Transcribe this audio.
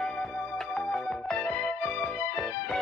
(no speech)